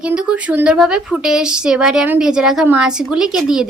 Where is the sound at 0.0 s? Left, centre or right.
Centre.